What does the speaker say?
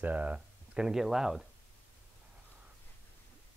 It's gonna get loud.